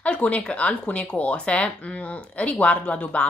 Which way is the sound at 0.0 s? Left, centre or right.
Left.